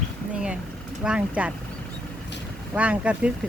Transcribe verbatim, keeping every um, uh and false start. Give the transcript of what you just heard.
นี่ไง ว่างจัด ว่างก็นึกถึง